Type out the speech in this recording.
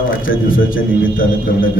आजच्या दिवसाच्या निमित्तानं करणं.